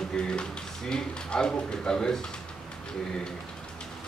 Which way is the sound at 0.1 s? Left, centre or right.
Left.